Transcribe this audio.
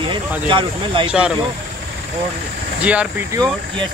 है। हाँ जी। चार उसमें लाइव चार में। और GRPTO।